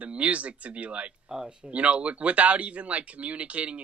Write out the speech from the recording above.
The music to be like, Oh shit. You know, without even like communicating.